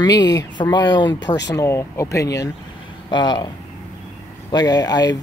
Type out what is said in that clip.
Me, for my own personal opinion, like I